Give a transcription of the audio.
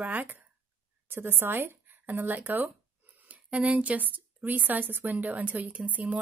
Drag to the side and then let go. And then just resize this window until you can see more.